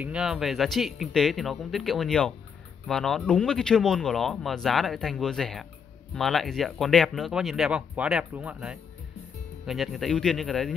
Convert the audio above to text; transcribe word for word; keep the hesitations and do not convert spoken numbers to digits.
Tính về giá trị kinh tế thì nó cũng tiết kiệm hơn nhiều, và nó đúng với cái chuyên môn của nó mà giá lại thành vừa rẻ mà lại gì ạ, còn đẹp nữa. Các bác nhìn đẹp không? Quá đẹp đúng không ạ? Đấy, người Nhật người ta ưu tiên những cái đấy.